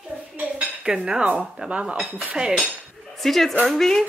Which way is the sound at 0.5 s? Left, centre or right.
Centre.